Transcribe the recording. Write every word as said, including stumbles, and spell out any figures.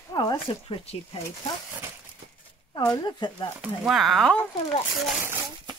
Oh, that's a pretty paper. Oh, look at that paper. Wow.